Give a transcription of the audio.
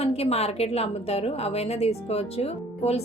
మనకి మార్కెట్లో అమ్ముతారు, అవైనా తీసుకోవచ్చు.